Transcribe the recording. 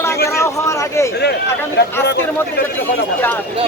ঘেরাও হওয়ার আগে আগামী আজকের মধ্যে।